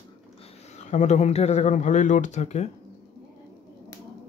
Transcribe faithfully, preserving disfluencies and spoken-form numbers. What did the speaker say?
আমাদের হোম থিয়েটারে এখন ভালোই লোড থাকে।